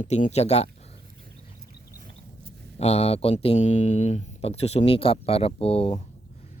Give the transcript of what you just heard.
Konting tiyaga, konting pagsusumikap para po.